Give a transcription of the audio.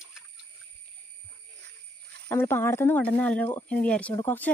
നമ്മൾ പാടത്തുനിന്ന് കൊണ്ടുവന്നല്ലോ എന്ന് വിചാരിച്ചുകൊണ്ട് കുറച്ച്.